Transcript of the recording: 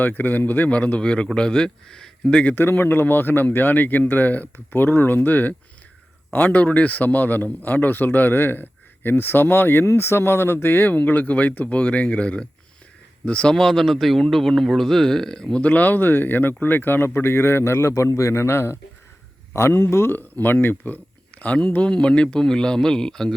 இருக்கிறது என்பதை மறந்து போயிடக்கூடாது. இன்றைக்கு திருமண்டலமாக நாம் தியானிக்கின்ற பொருள் ஆண்டவருடைய சமாதானம். ஆண்டவர் சொல்கிறாரு, என் சமாதானத்தையே உங்களுக்கு வைத்து போகிறேங்கிறாரு. இந்த சமாதானத்தை உண்டு பண்ணும் பொழுது முதலாவது எனக்குள்ளே காணப்படுகிற நல்ல பண்பு என்னென்னா அன்பு, மன்னிப்பு. அன்பும் மன்னிப்பும் இல்லாமல் அங்கு